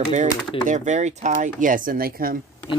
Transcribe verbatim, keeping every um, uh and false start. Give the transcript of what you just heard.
They're very, they're very tight. Yes, and they come.